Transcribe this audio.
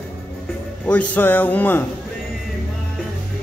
Hoje só é uma.